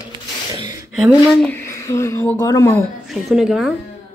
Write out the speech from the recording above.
عموما هو جارم اهو، شايفين يا جماعة؟